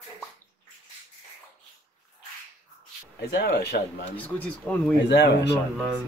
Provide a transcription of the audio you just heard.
Isaiah Rashad, man. He's got his own way. Isaiah Rashad, man.